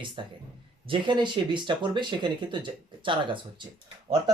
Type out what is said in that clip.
থাকে, যেখানে সে বীজটা পড়বে সেখানে কিন্তু চারা গাছ হচ্ছে। অর্থাৎ।